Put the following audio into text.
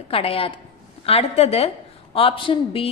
கிடையாது. அடுத்தது option B.